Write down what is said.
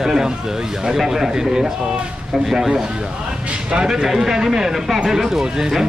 这样子而已啊，又不是天天抽，没关系啦。其实我今天心。